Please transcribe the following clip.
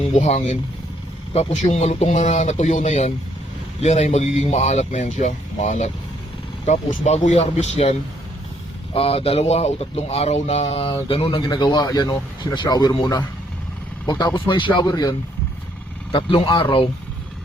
Buhangin. Tapos yung malutong na natuyo na yan, yan ay magiging maalat na yan siya, maalat. Tapos bago i-harvest yan, 2 o 3 araw na ganun ang ginagawa, yan o, sinashower muna. Pagtapos may shower yan, 3 araw,